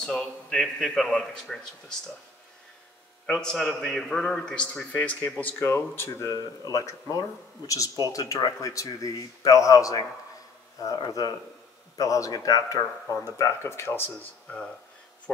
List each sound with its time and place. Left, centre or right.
0.0 s a man's voice: centre
3.3 s a man's voice: centre
4.9 s speech: left
6.0 s speech: left
14.1 s a man's voice: centre